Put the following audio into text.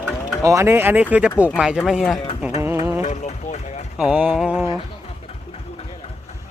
อ๋ออันนี้คือจะปลูกใหม่ใช่ไหมเฮีย โดนลมโค่นไปครับ อ๋อ